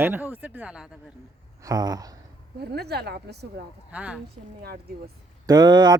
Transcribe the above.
आहे ना? गवसट झाला आता भरणं. हा. भरणच झालं आपलं सगळं आता. हा. टेन्शन नाही 8 दिवस. तर.